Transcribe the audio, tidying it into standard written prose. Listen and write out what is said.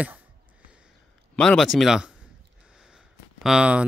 마늘밭입니다. 아,